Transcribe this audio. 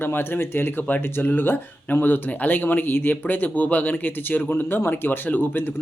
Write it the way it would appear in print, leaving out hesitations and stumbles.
మాత్రమే తేలికపాటి జల్లులుగా నమోదవుతున్నాయి. అలాగే మనకి ఇది ఎప్పుడైతే భూభాగానికి అయితే చేరుకుంటుందో మనకి వర్షాలు ఊపందుకునే.